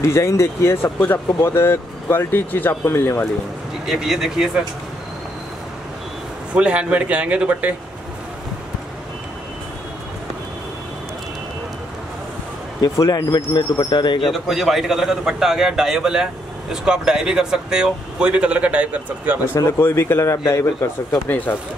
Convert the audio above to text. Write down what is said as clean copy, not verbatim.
Design देखिए, सब कुछ आपको बहुत क्वालिटी चीज़ आपको मिलने वाली है। जी, एक ये देखिए sir, full handmade के आएंगे दुपट्टे। ये फुल हैंडमेड में दुपट्टा रहेगा। ये देखो, ये व्हाइट कलर का दुपट्टा आ गया, डायबल है, इसको आप डाई भी कर सकते हो, कोई भी कलर का डाई कर सकते हो आप इसको। इसके अंदर कोई भी कलर आप डाई कर सकते हो अपने हिसाब से।